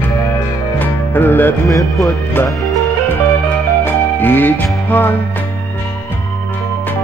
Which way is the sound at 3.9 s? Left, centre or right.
Left.